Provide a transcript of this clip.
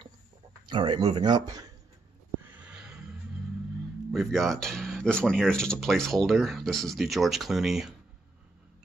All right, moving up. We've got this one here is just a placeholder. This is the George Clooney.